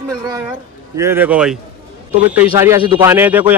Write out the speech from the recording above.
मिल रहा है यार। ये देखो भाई, तो भाई कई सारी ऐसी दुकानें हैं। देखो।